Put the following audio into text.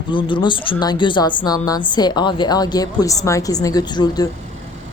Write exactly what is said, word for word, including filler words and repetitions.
Bulundurma suçundan gözaltına alınan S A ve A G polis merkezine götürüldü.